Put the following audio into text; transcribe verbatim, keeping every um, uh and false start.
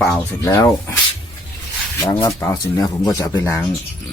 ปล่าเสร็จแล้ว ล้างน้ำเปล่าเสร็จแล้วผมก็จะไปล้าง